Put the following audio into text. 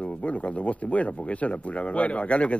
Bueno, cuando vos te mueras, porque esa es la pura verdad. Bueno, acá lo que